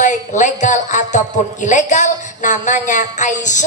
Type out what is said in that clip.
Baik legal ataupun ilegal, namanya.